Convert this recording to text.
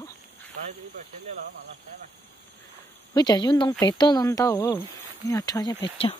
Bây giờ chúng đông bể to lên đâu, bây giờ cho cho bể cho.